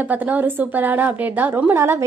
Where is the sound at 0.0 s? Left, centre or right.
Right.